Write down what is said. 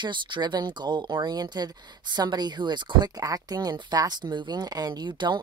Driven, goal-oriented, somebody who is quick acting and fast moving, and you don't